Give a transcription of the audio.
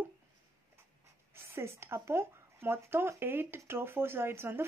Cyst. அப்போது மொத்தம் 8 ட்ரோஃபோசாய்ட்ஸ் வந்து.